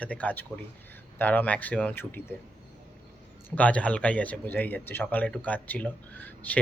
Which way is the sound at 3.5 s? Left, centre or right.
Centre.